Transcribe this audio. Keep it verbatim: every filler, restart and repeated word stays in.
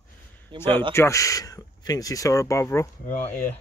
So Josh thinks he saw a Bovril. Right here.